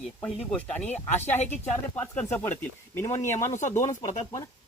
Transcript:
पहिली गोष्ट. आणि आशा आहे की 4 ते 5 कणसं पडतील. मिनिमम नियमानुसार दोनच पडतात, पण.